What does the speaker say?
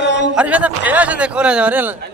ହରି ଭାଇ, ଫେସ୍ ଦେଖ ନା।